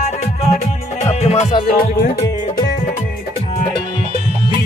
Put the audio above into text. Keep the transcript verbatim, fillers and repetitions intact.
आपके माँ शारदे म्यूजिक में।